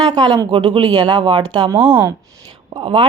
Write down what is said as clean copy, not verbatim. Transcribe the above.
వానాకాలం గొడుగులు ఎలా వాడుతామో.